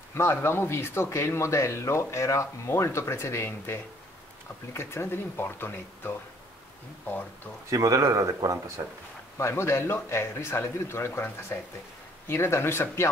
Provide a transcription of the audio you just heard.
Ma avevamo visto che il modello era molto precedente. Applicazione dell'importo netto. Importo. Sì, il modello era del 47. Ma il modello risale addirittura al 47. In realtà noi sappiamo